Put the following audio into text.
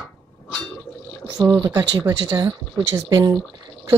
For the kachri batata, which has been